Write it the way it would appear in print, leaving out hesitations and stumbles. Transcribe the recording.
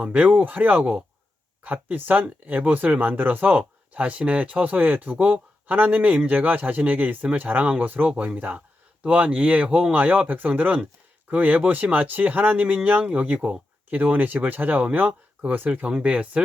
매우 화려하고 값비싼 에봇을 만들어서 자신의 처소에 두고 하나님의 임재가 자신에게 있음을 자랑한 것으로 보입니다. 또한 이에 호응하여 백성들은 그 에봇이 마치 하나님인 양 여기고 기드온의 집을 찾아오며 그것을 경배했을.